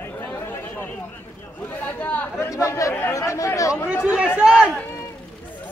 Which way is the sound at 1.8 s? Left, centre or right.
Left.